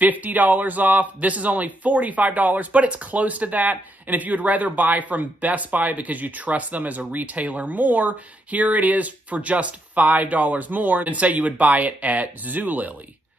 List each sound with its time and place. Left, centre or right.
0.0 s a man's voice: right